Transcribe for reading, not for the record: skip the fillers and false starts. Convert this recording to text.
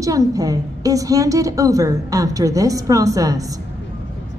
Jangpae is handed over after this process.